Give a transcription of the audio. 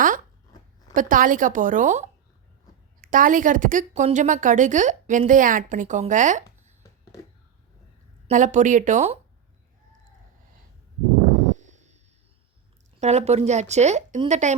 இப்போ தாளிக்க போகிறோம். தாளிக்கிறதுக்கு கொஞ்சமாக கடுகு, வெந்தயம் ஆட் பண்ணிக்கோங்க. நல்லா பொரியட்டும். நல்லா பொரிஞ்சாச்சு. இந்த டைம்.